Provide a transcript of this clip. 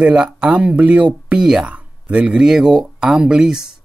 De la ambliopía, del griego amblis,